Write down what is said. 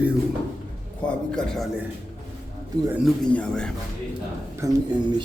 ကိုခွာပြီးကတ်ထားလဲသူ့ရဲ့အနုပညာပဲ။ English.